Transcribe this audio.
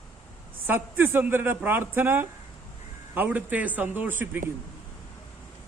സത്യസന്ധരുടെ പ്രാർത്ഥന അവിടുത്തെ സന്തോഷിപ്പിക്കുന്നു.